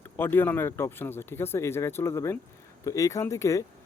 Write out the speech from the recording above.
Audio নামে একটা option আছে, ঠিক আছে? এই জায়গায় চলে যাবেন। তো এইখান থেকে